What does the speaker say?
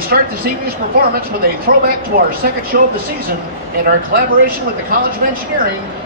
Start this evening's performance with a throwback to our second show of the season and our collaboration with the College of Engineering.